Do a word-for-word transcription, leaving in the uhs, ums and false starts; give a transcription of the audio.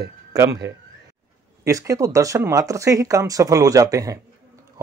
कम है। इसके तो दर्शन मात्र से ही काम सफल हो जाते हैं।